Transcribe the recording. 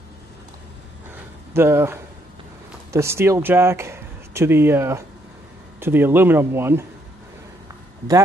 The steel jack to the aluminum one. That